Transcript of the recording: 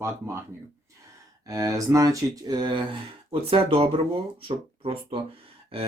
магнію. Значить, оце добриво, щоб просто.